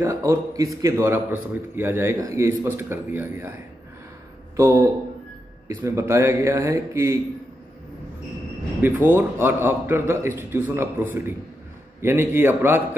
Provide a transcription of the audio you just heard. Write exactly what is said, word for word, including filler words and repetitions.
और किसके द्वारा प्रशमित किया जाएगा, ये स्पष्ट कर दिया गया है। तो इसमें बताया गया है कि बिफोर और after the institution of proceeding, यानी कि अपराध।